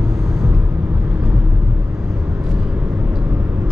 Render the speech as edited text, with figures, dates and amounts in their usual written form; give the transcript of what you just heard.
(no speech)